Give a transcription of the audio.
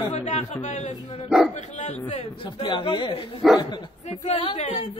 עבודה חבל על הזמן, אבל בכלל זה. חשבתי אריה. זה גולדן.